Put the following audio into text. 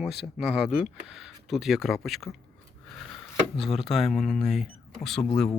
Нагадую, тут є крапочка. Звертаємо на неї особливу.